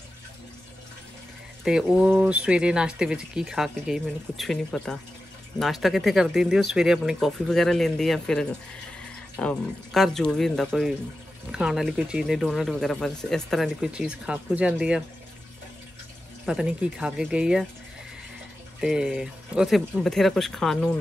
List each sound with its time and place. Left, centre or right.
1.6 s speech: centre
16.4 s speech: centre
18.8 s speech: centre